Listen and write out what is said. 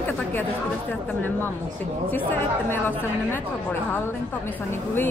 Minkä takia tässä pitäisi tehdä tämmöinen mammutti? Siis se, että meillä on semmoinen metropolihallinto, missä on niinku.